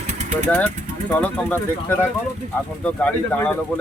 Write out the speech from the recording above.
তো যাই হোক, চলো তোমরা দেখতে থাকো। এখন তো গাড়ি দাঁড়ালো বলে।